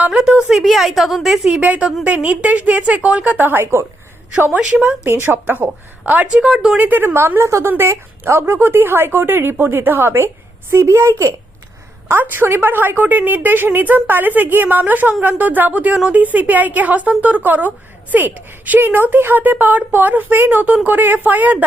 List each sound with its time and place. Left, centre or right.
0.0 s a woman's voice: right
0.6 s a woman's voice: centre
1.6 s a woman's voice: right
4.5 s a woman's voice: right
5.2 s speech: right
6.4 s speech: centre
6.7 s a woman's voice: right
7.3 s a woman's voice: right
10.7 s a woman's voice: right
12.2 s a woman's voice: right